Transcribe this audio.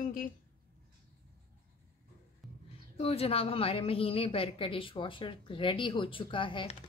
तो जनाब हमारे महीने भर का dish washer ready हो चुका है।